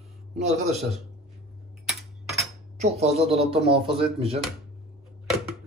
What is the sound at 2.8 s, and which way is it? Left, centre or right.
A man's voice, right.